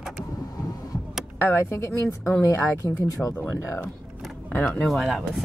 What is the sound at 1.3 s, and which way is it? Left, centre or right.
A woman's voice, left.